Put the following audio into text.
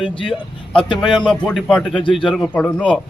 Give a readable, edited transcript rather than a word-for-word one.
నుంచి అతివయమ పోటీ పాట కచేరీ జరగపడును.